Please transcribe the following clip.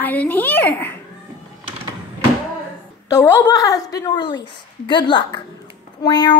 In here. The robot has been released. Good luck. Wow.